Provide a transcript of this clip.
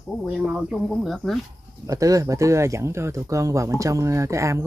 Của quyền ngồi chung cũng được nữa. Bà Tư ơi, bà Tư dẫn cho tụi con vào bên trong cái am.